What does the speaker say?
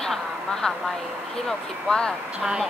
หามหาลัยที่เราคิดว่ามันเหมาะ